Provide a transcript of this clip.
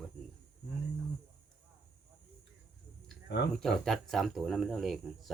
เบิด อืมเอา เจ้าจัดสามตัวนั้นมันเรื่องเลข